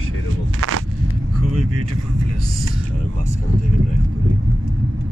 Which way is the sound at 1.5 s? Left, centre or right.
Right.